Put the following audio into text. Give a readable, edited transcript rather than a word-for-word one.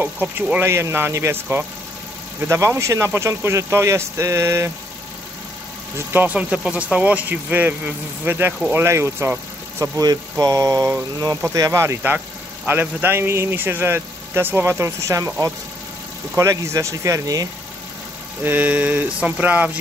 kopcił olejem na niebiesko. Wydawało mi się na początku, że to jest, że to są te pozostałości w wydechu oleju, co były po tej awarii, tak? Ale wydaje mi się, że te słowa, które usłyszałem od kolegi ze szlifierni, są